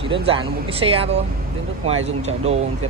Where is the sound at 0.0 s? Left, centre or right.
Centre.